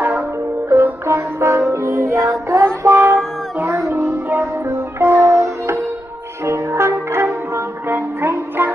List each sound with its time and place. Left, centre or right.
1.0 s music: right
4.3 s music: right